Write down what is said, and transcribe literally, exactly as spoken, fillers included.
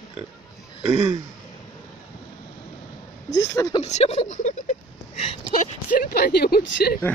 Gdzie jest ta babcia w ogóle? Syn pani uciekł.